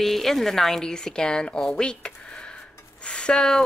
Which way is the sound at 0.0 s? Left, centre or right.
Centre.